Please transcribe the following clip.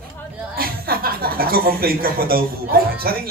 Nagko-complain ka pa daw po ba? Charing.